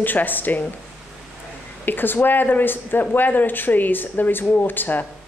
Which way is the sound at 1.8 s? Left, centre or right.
Left.